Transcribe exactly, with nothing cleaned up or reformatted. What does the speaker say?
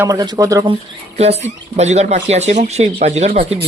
আমার কাছে কত রকম ক্লাসিক বাজিগার পাখি আছে এবং সেই বাজিগার পাখির।